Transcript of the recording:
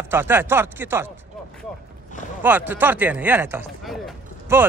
Tort, ha, tortki, tort. Bor, tort yana, yana tort. Bo'ldi.